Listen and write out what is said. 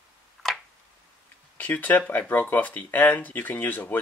Q-tip, I broke off the end. You can use a wood